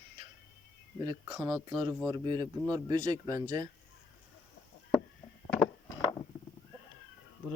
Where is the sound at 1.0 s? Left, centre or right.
Centre.